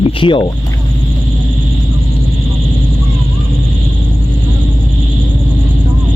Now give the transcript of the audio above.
เขี้ยว